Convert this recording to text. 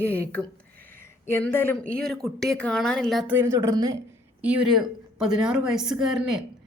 ആയിരിക്കും. എന്തായാലും ഈ ഒരു കുട്ടിയെ കാണാനില്ലാത്തതിനെ തുടർന്ന് ഈ ഒരു 16 വയസ്സുകാരനെ.